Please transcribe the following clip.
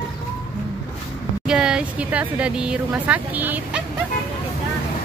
Guys, kita sudah di rumah sakit.